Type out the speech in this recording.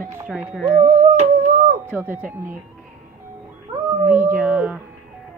Striker, Tilted Technique, Vija.